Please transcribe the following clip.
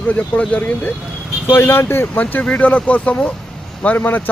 చెప్పడం జరిగింది. సో ఇలాంటి మంచి వీడియోల కోసము మరి మన.